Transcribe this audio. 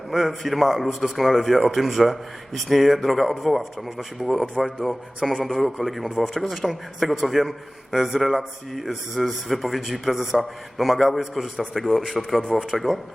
Firma Luz doskonale wie o tym, że istnieje droga odwoławcza. Można się było odwołać do samorządowego kolegium odwoławczego. Zresztą z tego co wiem, z relacji, z wypowiedzi prezesa Domagały, skorzysta z tego środka odwoławczego.